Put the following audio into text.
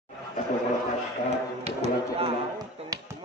Untuk melepaskan pukulan-pukulan.